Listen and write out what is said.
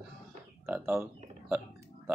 Tak tahu. Tak.